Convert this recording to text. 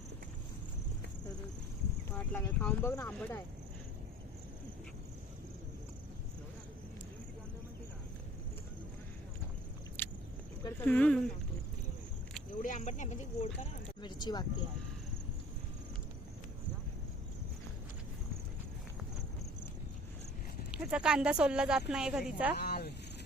तर वाट लागेल. खाऊन बघ ना, आंबट आहे. इकडचं एवढी आंबट नाही, म्हणजे गोड पण आहे. मिरची बाकी आहे. ह्याचा कांदा सोलला जात नाही कधीचा.